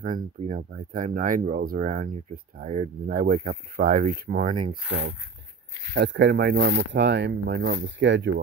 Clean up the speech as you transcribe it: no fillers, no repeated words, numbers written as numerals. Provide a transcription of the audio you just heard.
By the time 9 rolls around, you're just tired. And then I wake up at 5 each morning, so that's kind of my normal time, my normal schedule.